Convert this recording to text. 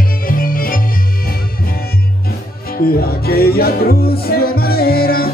Y aquella cruz de madera.